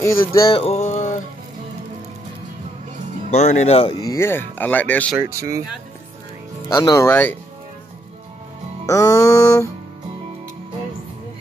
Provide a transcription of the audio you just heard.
Either that or burn it up. Yeah, I like that shirt too. Yeah, this is nice. I know, right? Yeah.